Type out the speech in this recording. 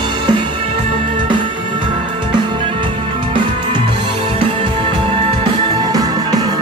(no speech)